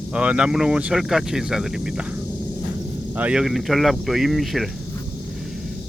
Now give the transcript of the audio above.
남문홍은 설까치 인사드립니다. 여기는 전라북도 임실.